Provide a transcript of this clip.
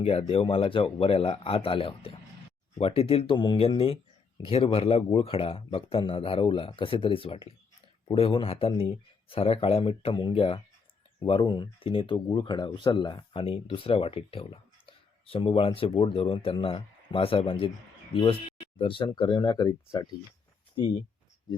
मुंग्या देवमालाच्या उंबऱ्याला आत आल्या होत्या. वाटीतील तो मुंग्यांनी घेर भरला गूळखडा बघताना धारऊला कसेतरीच वाटले. पुढे होऊन हातांनी साऱ्या काळ्यामिठ्ठ मुंग्या वारून तिने तो गूळखडा उचलला आणि दुसऱ्या वाटीत ठेवला. शंभूबाळांचे बोट धरून त्यांना माँसाहेबांचे दिवस दर्शन करवण्यासाठी ती.